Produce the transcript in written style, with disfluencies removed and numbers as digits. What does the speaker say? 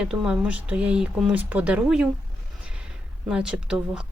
Я думаю, може, то я її комусь подарую, начебто.